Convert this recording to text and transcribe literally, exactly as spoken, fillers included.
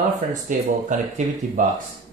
Conference table connectivity box.